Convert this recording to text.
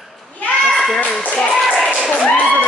That's scary. Holding hands with